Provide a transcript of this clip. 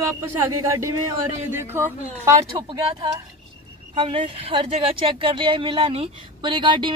वापस आ गए गाड़ी में और ये देखो पार छुप गया था, हमने हर जगह चेक कर लिया, मिला नहीं पूरी गाड़ी में।